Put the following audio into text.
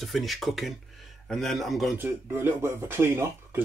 To finish cooking, and then I'm going to do a little bit of a clean up because